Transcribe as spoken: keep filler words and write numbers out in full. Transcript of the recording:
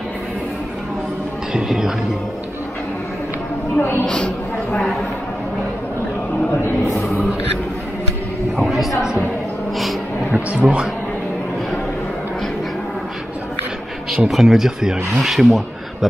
Terrible. Enregistre, c'est bon. Le petit banc. Je suis en train de me dire, c'est bien chez moi. Bah,